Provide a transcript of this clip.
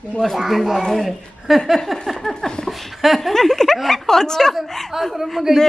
अच्छा। आश्रम में गई।